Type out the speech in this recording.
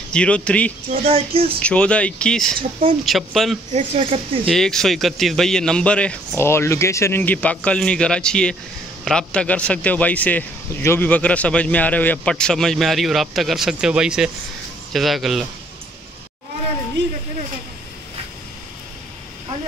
03 1421 1421 56 56 131 131 भाई ये नंबर है और लोकेशन इनकी पाक कॉलोनी कराची है। राब्ता कर सकते हो भाई से, जो भी बकरा समझ में आ रहे हो या पट समझ में आ रही हो, राब्ता कर सकते हो भाई से। जज़ाकल्लाह।